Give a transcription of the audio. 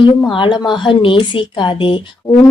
ஆழமாக நேசிக்காதே. உன்.